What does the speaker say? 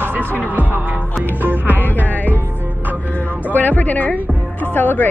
It's gonna refocus. Hi guys. We're going out for dinner to celebrate.